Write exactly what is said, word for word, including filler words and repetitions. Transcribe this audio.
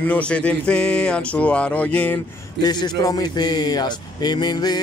Υμνούσι την θείαν σου αρρωγήν της εις προμηθείας ημιν.